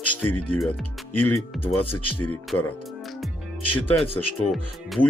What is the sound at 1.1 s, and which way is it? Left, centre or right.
Speech, left.